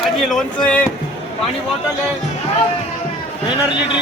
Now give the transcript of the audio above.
भाजी, लोणचं आहे, पाणी बॉटल आहे, एनर्जी ड्रिंक.